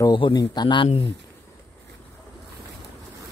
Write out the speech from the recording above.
Rohon ning tanan.